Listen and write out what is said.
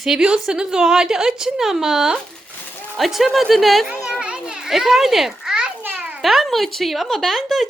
Seviyorsanız o halde açın ama. Açamadınız. Efendim? Anne. Ben mi açayım? Ama ben de